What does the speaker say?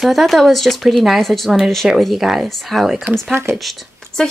So I thought that was just pretty nice. I just wanted to share it with you guys how it comes packaged. So